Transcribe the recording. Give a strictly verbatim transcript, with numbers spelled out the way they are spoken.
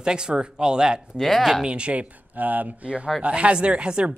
Thanks for all of that. Yeah. Getting me in shape. Um, Your heart. Uh, has there has there